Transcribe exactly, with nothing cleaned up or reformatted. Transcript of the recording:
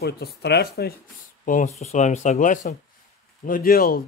Какой-то страшный, полностью с вами согласен. Но делал.